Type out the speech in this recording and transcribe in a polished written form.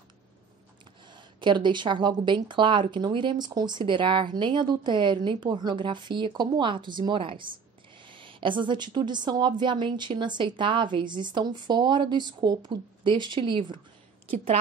Quero deixar logo bem claro que não iremos considerar nem adultério nem pornografia como atos imorais. Essas atitudes são obviamente inaceitáveis e estão fora do escopo deste livro, que trata